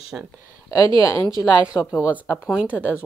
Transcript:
Earlier in July, Hlophe was appointed as